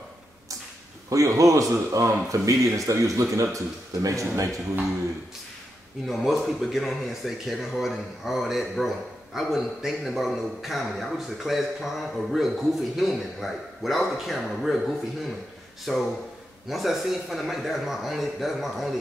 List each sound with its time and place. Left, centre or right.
1.1 s a man's voice: right
6.0 s speech: centre